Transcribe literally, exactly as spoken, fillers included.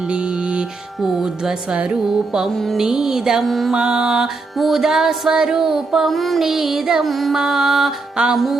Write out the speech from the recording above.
ఊర్ధ్వస్వరూపం నీదమ్మా, ఉదా స్వరూపం నీదమ్మా, అము.